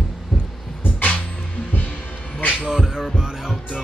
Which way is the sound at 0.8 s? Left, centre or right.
Left.